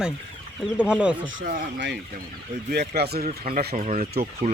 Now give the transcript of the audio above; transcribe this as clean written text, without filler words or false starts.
নাই, এগুলো তো ভালো আছে। সমস্যা নাই তেমন, ওই দুই একটা আছে একটু ঠান্ডার সমস্যা, মানে চোখ ফুল।